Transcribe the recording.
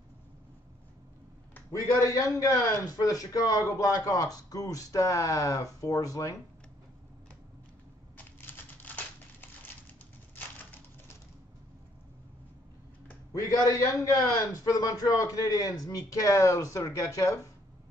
We got a Young Guns for the Chicago Blackhawks, Gustav Forsling. We got a Young Guns for the Montreal Canadiens, Mikhail Sergachev.